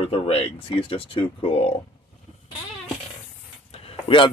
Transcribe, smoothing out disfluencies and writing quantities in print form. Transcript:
the Rings. He's just too cool. We got